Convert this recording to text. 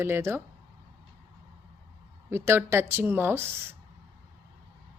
లేదో without touching mouse.